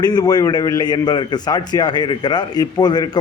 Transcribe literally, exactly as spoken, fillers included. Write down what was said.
முடிந்து போய்விடவில்லை என்பதற்கு சாட்சியாக இருக்கிறார் இப்போது இருக்கும்.